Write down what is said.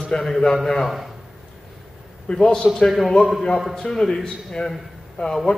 Understanding of that now. We've also taken a look at the opportunities and what